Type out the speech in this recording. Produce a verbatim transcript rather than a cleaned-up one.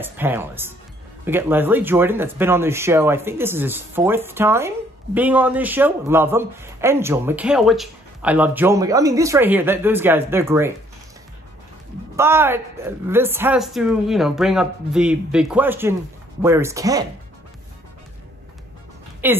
Panelists. We got Leslie Jordan, that's been on this show. I think this is his fourth time being on this show. Love him. And Joel McHale, which I love Joel McHale. I mean, this right here, that, those guys, they're great. But this has to, you know, bring up the big question, where is Ken? Is